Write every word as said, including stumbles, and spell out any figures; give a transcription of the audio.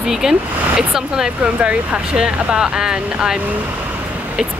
Vegan. It's something I've grown very passionate about, and I'm it's